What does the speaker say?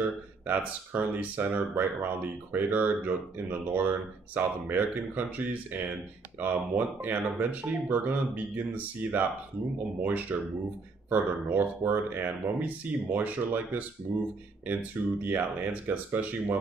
That's currently centered right around the equator in the northern South American countries, and eventually we're going to begin to see that plume of moisture move further northward. And when we see moisture like this move into the Atlantic, especially when